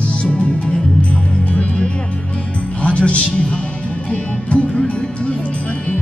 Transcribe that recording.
속에 아저씨하고 불을.